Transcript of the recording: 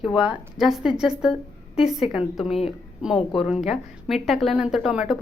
किंवा जास्तीत जास्त 30 सेकंद तुम्ही मऊ करून घ्या. मीठ टाकल्यानंतर टोमॅटो.